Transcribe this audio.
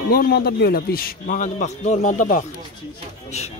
Normalde böyle bir iş. Bak, normalde bak.